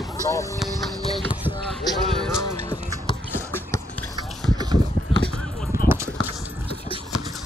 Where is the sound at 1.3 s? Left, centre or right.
Centre.